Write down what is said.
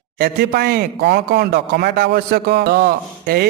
ଏଥିପାଇଁ କ'ଣ କ'ଣ ଡକୁମେଣ୍ଟ ଆବଶ୍ୟକ, ତ ଏହି।